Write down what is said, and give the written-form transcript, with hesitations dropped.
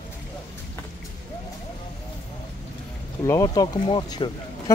Լավ է տակը մարդ չէ։